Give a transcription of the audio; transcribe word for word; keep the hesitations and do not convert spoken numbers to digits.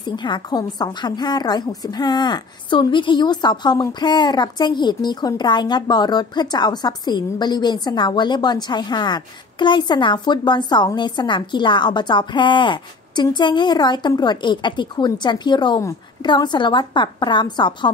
สิงหาคม สองพันห้าร้อยหกสิบห้า ศูนย์วิทยุสภ.เมืองแพร่รับแจ้งเหตุมีคนร้ายงัดบ่อรถเพื่อจะเอาทรัพย์สินบริเวณสนามวอลเลย์บอลชายหาดใกล้สนามฟุตบอลสองในสนามกีฬาอบจ.แพร่จึงแจ้งให้ร้อยตำรวจเอกอติคุณจันพิรมรองสารวัตรปราบปรามสภ.